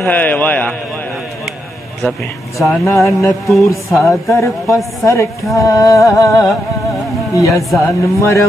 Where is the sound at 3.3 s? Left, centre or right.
Centre.